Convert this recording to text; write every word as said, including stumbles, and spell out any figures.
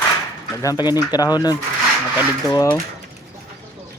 Daghan pa ganing tirahon nun. Matalid oh.